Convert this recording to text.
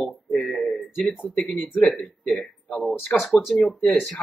自律的にずれていって、しかしこっちによって支配